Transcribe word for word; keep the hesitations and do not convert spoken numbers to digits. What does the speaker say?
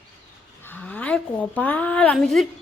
হায় কপাল, আমি যদি।